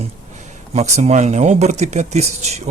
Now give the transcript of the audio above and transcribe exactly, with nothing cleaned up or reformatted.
Максимальні оберти п'ять тисяч.